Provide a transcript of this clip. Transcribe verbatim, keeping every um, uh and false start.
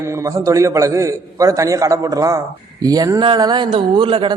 மூணு மாதம் தொழிலை பழகு, அப்புறம் தனியாக கடை போட்டுடலாம். என்னாலலாம் இந்த ஊர்ல கடந்து.